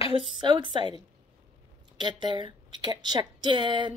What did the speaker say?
I was so excited. Get there, get checked in.